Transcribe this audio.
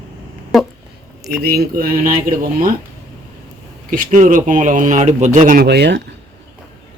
ఇది ఇంకో వినాయకుడి బొమ్మ, కృష్ణుడి రూపంలో ఉన్నాడు బుద్ధ గణపయ్య.